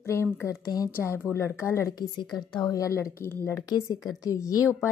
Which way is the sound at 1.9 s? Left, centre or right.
Left.